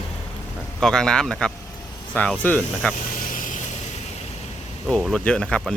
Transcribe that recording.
เกาะกลางน้ำนะครับ สาวซื่นนะครับ โอ้รถเยอะนะครับวัน